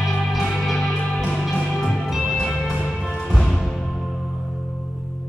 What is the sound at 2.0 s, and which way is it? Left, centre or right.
Music, centre.